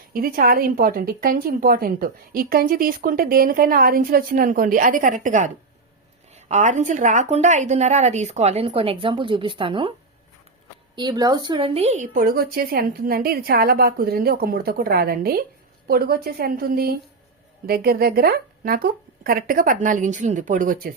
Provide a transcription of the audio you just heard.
ఇది చాలా ఇంపార్టెంట్. ఇక్కడి నుంచి ఇంపార్టెంట్. ఇక్కడి నుంచి తీసుకుంటే దేనికైనా 6 ఇంచులు వచ్చింది అనుకోండి, అది కరెక్ట్ కాదు. 6 ఇంచులు రాకుండా 5.5 అలా తీసుకోవాలి. నేను కొన్ని ఎగ్జాంపుల్ చూపిస్తాను. ఈ బ్లౌజ్ చూడండి, ఈ పొడుగు వచ్చేసి ఎంత ఉందంటే, ఇది చాలా బాగా కుదిరింది, ఒక ముడత కూడా రాదండి. పొడుగు వచ్చేసి ఎంత ఉంది, దగ్గర దగ్గర నాకు కరెక్ట్గా 14 ఇంచులు ఉంది పొడుగు వచ్చేసి.